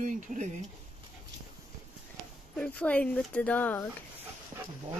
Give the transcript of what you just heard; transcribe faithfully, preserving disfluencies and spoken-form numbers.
Doing today? We're playing with the dog. The ball.